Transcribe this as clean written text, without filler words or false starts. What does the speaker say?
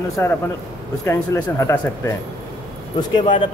अनुसार अपन उसका इंसुलेशन हटा सकते हैं। उसके बाद।